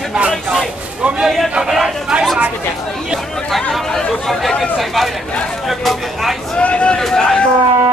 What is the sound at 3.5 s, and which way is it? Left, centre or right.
Chatter, centre.